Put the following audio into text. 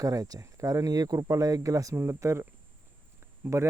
करायचे आहे. कारण 1 रुपयाला एक ग्लास म्हणलं तर बऱ्याच.